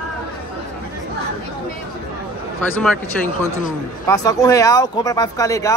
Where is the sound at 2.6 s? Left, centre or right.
Centre.